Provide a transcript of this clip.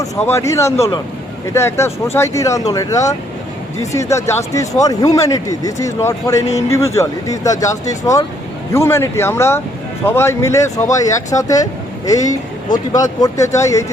সবারই আন্দোলন, এটা একটা সোসাইটির আন্দোলন। এটা this is the justice for humanity, this is not for any individual, it is the justice for humanity. আমরা সবাই মিলে, সবাই একসাথে এই প্রতিবাদ করতে চাই। এই যে।